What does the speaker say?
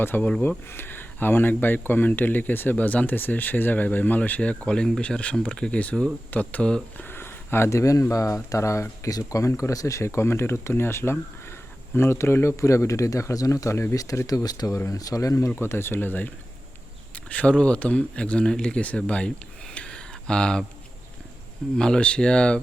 কথা বলবো। অনেক ভাই কমেন্টে লিখেছে বা জানতেছে সেই জায়গায় ভাই মালয়েশিয়া কলিং ভিসার সম্পর্কে কিছু তথ্য দিবেন বা তারা কিছু কমেন্ট করেছে, সেই কমেন্টের উত্তর নিয়ে আসলাম। অনুরোধ রইল পুরো ভিডিওটি দেখার জন্য, তাহলে বিস্তারিত বুঝতে পারবেন। চলেন মূল কথায় চলে যাই। সর্বপ্রথম একজনে লিখেছে, ভাই মালয়েশিয়া।